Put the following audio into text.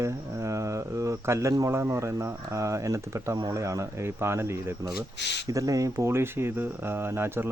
കല്ലൻ മുള എന്ന് പറയുന്ന ഇനത്തിൽപ്പെട്ട മുളയാണ് ഈ പാനൽ ചെയ്തേക്കുന്നത്. ഇതെല്ലാം ഈ പോളിഷ് ചെയ്ത് നാച്ചുറൽ.